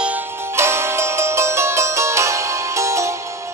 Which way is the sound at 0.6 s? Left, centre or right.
Right.